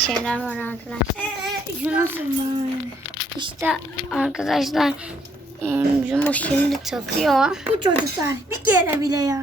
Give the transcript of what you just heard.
Şeyler var arkadaşlar. Yunus işte arkadaşlar, Yunus şimdi takıyor. Bu çocuklar bir kere bile ya.